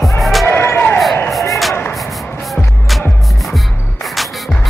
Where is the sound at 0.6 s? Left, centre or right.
Left.